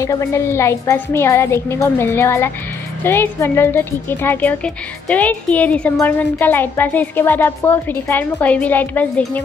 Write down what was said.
का bundle light pass में ये वाला देखने को मिलने वाला है। तो गाइस बंडल तो ठीक ही ठाक है। ओके तो गाइस ये दिसंबर मंथ का लाइट पास है। इसके बाद आपको फ्री फायर में कोई भी लाइट पास देखने को।